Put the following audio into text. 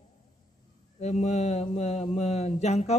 Menjangkau.